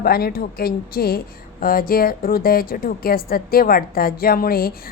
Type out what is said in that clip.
आणि ठोक्यांचे जे हृदयाचे ठोके असतात ते वाढतात, ज्यामुळे.